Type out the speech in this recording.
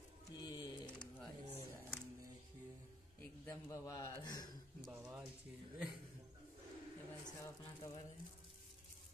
ये भाई साहब देखिए एकदम बवाल बवाल चीज है। ये भाई साहब अपना कवर है।